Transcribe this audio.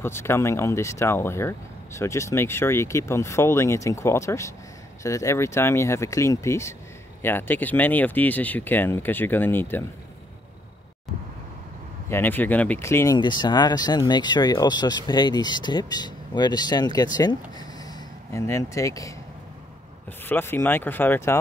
What's coming on this towel here. So just make sure you keep on folding it in quarters so that every time you have a clean piece. Yeah, take as many of these as you can because you're gonna need them. Yeah, and if you're gonna be cleaning this Sahara sand, make sure you also spray these strips where the sand gets in. And then take a fluffy microfiber towel.